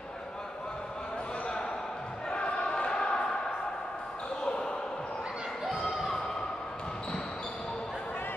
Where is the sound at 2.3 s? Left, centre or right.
Left.